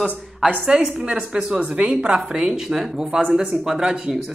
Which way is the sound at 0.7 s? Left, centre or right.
Centre.